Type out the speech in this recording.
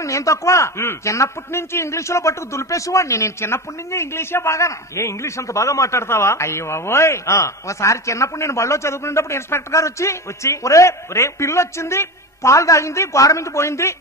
నేను తక్కువ. చిన్నప్పటి నుంచి ఇంగ్లీష్ లో పట్టుకు దులిపేసేవాడిని. నేను చిన్నప్పటి నుంచి ఇంగ్లీషే బాగా. ఏ ఇంగ్లీష్ అంత బాగా మాట్లాడతావా? అయ్యో బాబోయ్, ఒకసారి చిన్నప్పుడు నేను బళ్ళో చదువుకునేటప్పుడు ఇన్స్పెక్టర్ గారు వచ్చి ఒరే పిల్లొచ్చింది, పాలు తాగింది, గోడ నుంచి పోయింది.